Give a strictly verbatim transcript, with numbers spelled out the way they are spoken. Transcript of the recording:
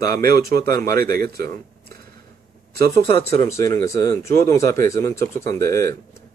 매우 추웠다는 말이 되겠죠. 접속사처럼 쓰이는 것은 주어 동사 앞에 있으면 접속사인데.